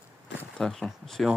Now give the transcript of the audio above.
Так що всього.